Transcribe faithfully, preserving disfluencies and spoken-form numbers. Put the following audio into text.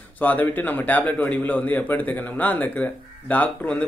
So அதை விட்டு நம்ம டேப்லெட் வடிவில் வந்து எப்போ எடுத்துக்கணும்னா அந்த டாக்டர் வந்து.